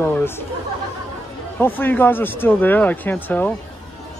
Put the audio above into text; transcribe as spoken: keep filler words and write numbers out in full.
Hopefully you guys are still there. I can't tell.